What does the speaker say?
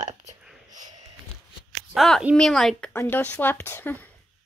Oh, you mean like underslept?